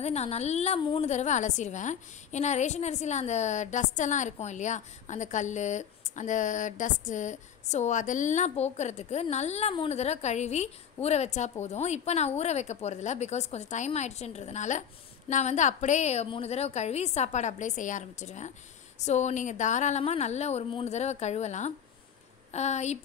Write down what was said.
வந்து நான் நல்லா 3 தடவை அலசிடுவேன். ஏன்னா ரேஷன் அரிசியில் அந்த டஸ்ட்டெல்லாம் இருக்கும் இல்லையா, அந்த கல், அந்த டஸ்ட்டு, ஸோ அதெல்லாம் போக்குறதுக்கு நல்லா 3 தடவை கழுவி ஊற வச்சா போதும். இப்போ நான் ஊற வைக்க போகிறதில்ல, because கொஞ்சம் டைம் ஆயிடுச்சுன்றதுனால நான் வந்து அப்படியே 3 தடவை கழுவி சாப்பாடு அப்படியே செய்ய ஆரம்பிச்சிடுவேன். ஸோ நீங்கள் தாராளமாக நல்லா ஒரு 3 தடவை கழுவலாம். இப்போ.